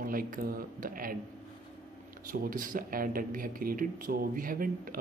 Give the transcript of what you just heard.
Like the ad. So this is the ad that we have created. So we haven't